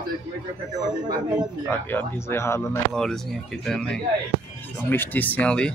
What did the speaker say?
Aqui a bezerrada Nelorezinha aqui também. Tem um mesticinho ali.